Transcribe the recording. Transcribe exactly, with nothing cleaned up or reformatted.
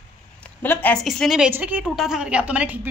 मतलब ऐसे इसलिए नहीं बेच रही कि ये टूटा था करके, अब तो मैंने ठीक भी।